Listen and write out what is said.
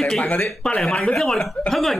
零萬嗰啲，百零萬嗰啲，我哋香港人。